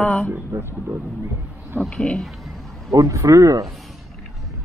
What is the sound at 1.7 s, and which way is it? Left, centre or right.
Speech, centre.